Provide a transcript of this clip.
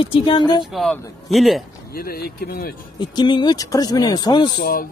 Nechi ekandi? Oldik. Yili? Yili 2003. 2003, 43 million. So'ng.